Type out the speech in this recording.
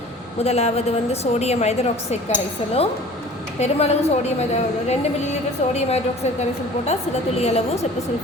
முதலாவது வந்து sodium hydroxide கரைசலும், பெருமளவு sodium 2 milli litre sodium hydroxide கரைசல் போட்டால் சில துளி அளவு செப்பு.